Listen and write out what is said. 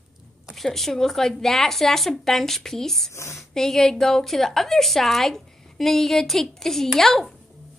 So it should look like that. So that's a bench piece. Then you're going to go to the other side, and then you're going to take this yellow.